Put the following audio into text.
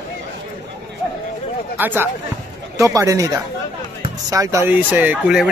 Alza. Topa arenita. Salta, dice Culebra.